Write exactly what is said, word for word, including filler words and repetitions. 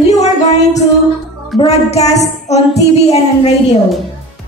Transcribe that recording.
You are going to broadcast on T V and on radio.